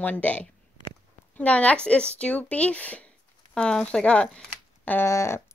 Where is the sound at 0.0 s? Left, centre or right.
Left.